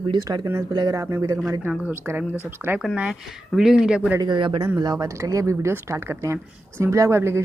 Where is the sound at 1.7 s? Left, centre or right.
Right.